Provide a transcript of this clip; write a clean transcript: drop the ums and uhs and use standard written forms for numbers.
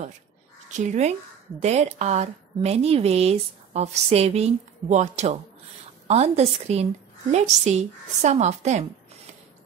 Children, there are many ways of saving water. On the screen, let's see some of them.